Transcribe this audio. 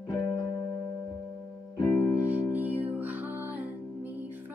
You haunt me.